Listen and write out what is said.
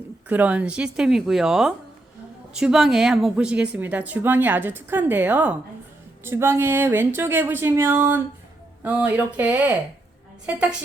그런 시스템이고요. 주방에 한번 보시겠습니다. 주방이 아주 특한데요. 주방에 왼쪽에 보시면 이렇게 세탁실.